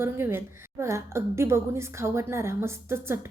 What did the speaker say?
करून घेऊयात. बघा, अगदी बघूनच खाऊ वाटणारा मस्त.